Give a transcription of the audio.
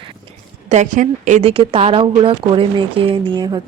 দেখেন এদিকে তাড়াহুড়া করে মেয়েকে নিয়ে।